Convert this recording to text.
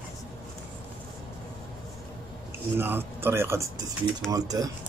هنا طريقة التثبيت مالته.